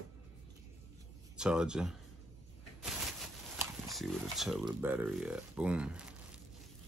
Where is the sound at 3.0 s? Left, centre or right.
Centre.